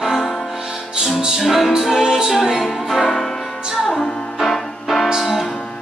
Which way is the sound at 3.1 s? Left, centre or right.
Centre.